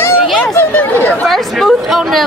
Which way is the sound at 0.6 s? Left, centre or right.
Left.